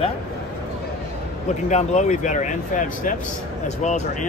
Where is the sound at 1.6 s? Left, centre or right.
Left.